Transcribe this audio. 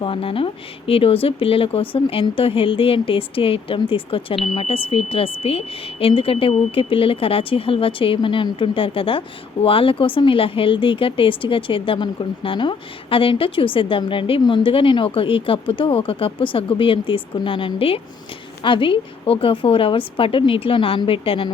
బాగున్నాను. ఈరోజు పిల్లల కోసం ఎంతో healthy and tasty item తీసుకొచ్చానమాట, sweet recipe. ఎందుకంటే ఊరికే పిల్లలు కరాచీ హల్వా చేయమని అంటుంటారు కదా, వాళ్ళ కోసం ఇలా హెల్తీగా టేస్టీగా చేద్దాం అనుకుంటున్నాను. అదేంటో చూసేద్దాం రండి. ముందుగా నేను ఈ కప్పుతో ఒక కప్పు సగ్గుబియ్యం తీసుకున్నానండి. అవి ఒక 4 అవర్స్ పాటు నీటిలో నానబెట్టాను.